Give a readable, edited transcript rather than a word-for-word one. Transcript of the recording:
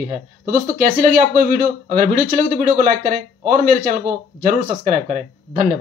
है। तो दोस्तों कैसी लगी आपको ये वीडियो? अगर वीडियो अच्छी लगी तो वीडियो को लाइक करें और मेरे चैनल को जरूर सब्सक्राइब करें। धन्यवाद।